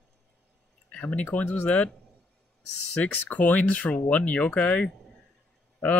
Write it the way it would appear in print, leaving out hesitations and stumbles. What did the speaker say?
How many coins was that? 6 coins for one yokai?